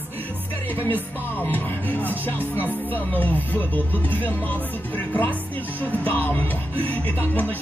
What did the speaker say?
Скорее по местам. Сейчас на сцену выйдут 12 прекраснейших дам. Итак, мы начинаем.